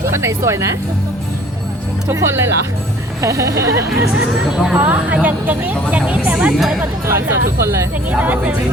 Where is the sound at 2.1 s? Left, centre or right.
Right.